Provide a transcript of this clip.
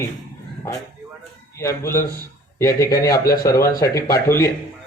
आणि तेव्हाच ही ॲम्ब्युलन्स या ठिकाणी आपल्या सर्वांसाठी पाठवली आहे.